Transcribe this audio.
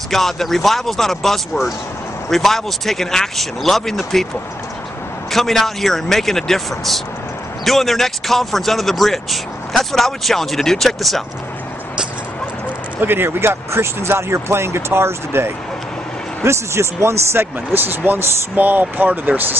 God that revival is not a buzzword. Revival's taking action, loving the people, coming out here and making a difference, doing their next conference under the bridge. That's what I would challenge you to do. Check this out. Look at here. We got Christians out here playing guitars today. This is just one segment. This is one small part of their society.